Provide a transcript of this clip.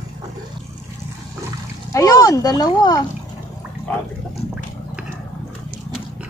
Ayun, dalawa. Pagod.